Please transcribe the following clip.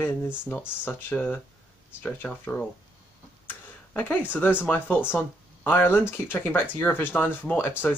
Is not such a stretch after all. Okay, so those are my thoughts on Ireland. Keep checking back to Eurovision Ireland for more episodes.